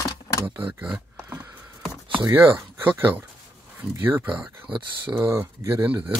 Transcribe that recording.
Got that guy. So yeah, Cookout from GearPack. Let's get into this.